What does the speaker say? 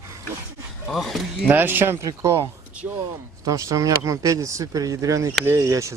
Охуеть. Знаешь, в чем прикол? В чем? В том, что у меня в мопеде супер ядреный клей, и я сейчас.